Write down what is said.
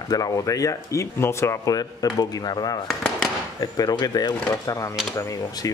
De la botella y no se va a poder emboquinar nada. Espero que te haya gustado esta herramienta, amigo. Si